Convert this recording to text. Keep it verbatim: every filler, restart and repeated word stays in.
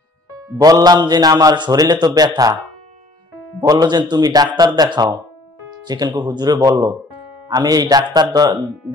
বললাম যে না, আমার শরীরে তো ব্যথা। বললো যে তুমি ডাক্তার দেখাও। সেখানকার হুজুরে বলল, আমি এই ডাক্তার।